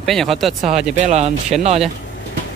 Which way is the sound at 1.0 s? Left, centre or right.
Right.